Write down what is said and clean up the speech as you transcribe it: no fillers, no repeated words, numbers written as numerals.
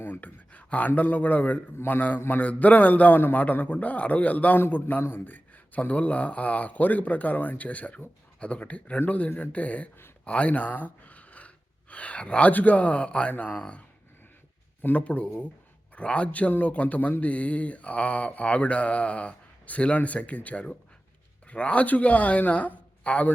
ఉంటుంది. ఆ అండంలో కూడా మనం ఇద్దరం వెళ్దామన్న మాట అనకుండా అడవి వెళ్దాం అనుకుంటున్నాను అంది. సో అందువల్ల ఆ కోరిక ప్రకారం ఆయన చేశారు. అదొకటి. రెండోది ఏంటంటే ఆయన రాజుగా ఆయన ఉన్నప్పుడు రాజ్యంలో కొంతమంది ఆవిడ శీలాన్ని శంకించారు. రాజుగా ఆయన ఆవిడ.